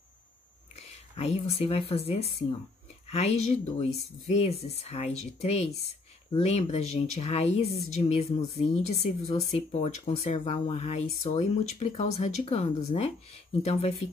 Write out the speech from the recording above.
Aí, você vai fazer assim, ó. Raiz de 2 vezes raiz de 3. Lembra, gente, raízes de mesmos índices, você pode conservar uma raiz só e multiplicar os radicandos, né? Então, vai ficar.